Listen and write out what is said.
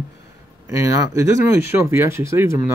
And it doesn't really show if he actually saves him or not.